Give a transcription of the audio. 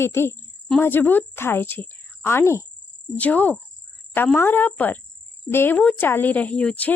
સ્થિતિ મજબૂત થાય છે. અને જો તમારા પર દેવું ચાલી રહ્યું છે.